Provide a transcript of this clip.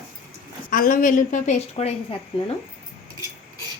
అల్లం వెల్లుల్లిపాయ పేస్ట్ కూడా వేసేస్తున్నాను.